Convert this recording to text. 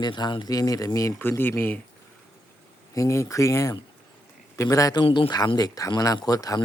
ในทางที่นี่แต่มีพื้นที่มี ง่ายๆคือง่าย เป็นไปได้ต้องถามเด็กถามอนาคตถาม